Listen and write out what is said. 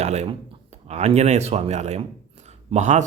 ఆలయం, ఆంజనేయ స్వామి ఆలయం, మహా.